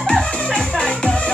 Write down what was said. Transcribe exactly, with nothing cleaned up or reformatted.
Czekaj.